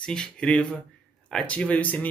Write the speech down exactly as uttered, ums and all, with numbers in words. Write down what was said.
Se inscreva, ativa aí o sininho.